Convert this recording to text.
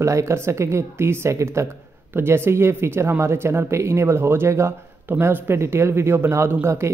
Apply कर सकेंगे 30 second तक। तो जैसे ये फीचर हमारे चैनल पे इनेबल हो जाएगा तो मैं उस पर डिटेल वीडियो बना दूंगा कि।